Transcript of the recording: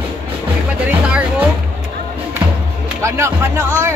Ipa diri sa RO. Kana, kana R.